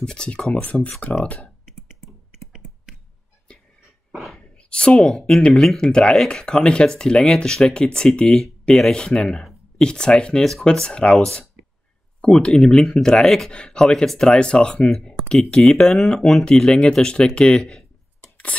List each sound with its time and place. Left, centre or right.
0.0 s speech: centre
0.6 s speech: left
1.7 s a sound: centre
3.5 s a sound: left
5.2 s speech: centre
5.5 s speech: centre
5.8 s speech: centre
14.9 s speech: centre
15.9 s speech: centre
18.5 s a sound: left